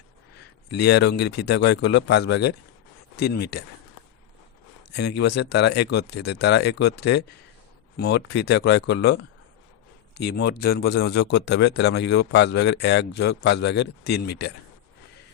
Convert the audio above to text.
লিয়া রঙিন ফিতা ক্রয় করলো 5 ভাগের 3 মিটার। এখানে কি বলছে? তারা একত্রে, তাই তারা একত্রে মোট ফিতা ক্রয় করলো কি মোট জন বলছে যোগ করতে হবে। তাহলে আমরা কী করবো? 5 ভাগের 1 যোগ 5 ভাগের 3 মিটার।